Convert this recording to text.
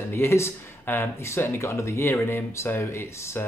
Certainly is. He's certainly got another year in him, so it's